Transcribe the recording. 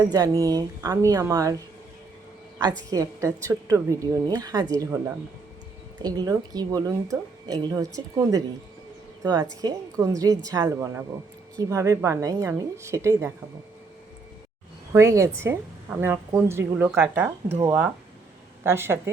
জানিয়ে আমি আমার আজকে একটা ছোট্ট ভিডিও নিয়ে হাজির হলাম। এগুলো কি বলুন তো? এগুলো হচ্ছে কুঁদরি। তো আজকে কুঁদরির ঝাল বানাবো। কিভাবে বানাই আমি সেটাই দেখাবো। হয়ে গেছে আমার কুঁদরিগুলো কাটা, ধোয়া, তার সাথে।